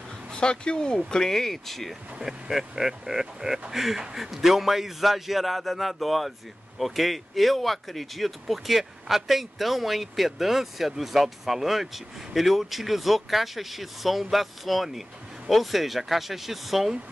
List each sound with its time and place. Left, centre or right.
0.3 s speech: left; by 2.0 s centre
2.1 s speech: centre